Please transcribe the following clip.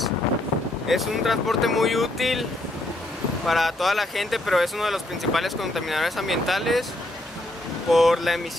Es un transporte muy útil para toda la gente, pero es uno de los principales contaminadores ambientales por la emisión.